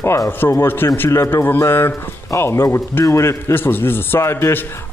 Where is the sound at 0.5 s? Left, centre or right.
Left.